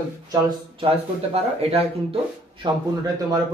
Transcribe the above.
Choice করতে পারো, এটা কিন্তু সম্পূর্ণটাই তোমার উপর।